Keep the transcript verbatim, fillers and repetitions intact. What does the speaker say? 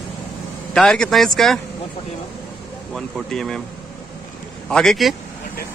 Tyre कितना है इसका? One forty M M. आगे की?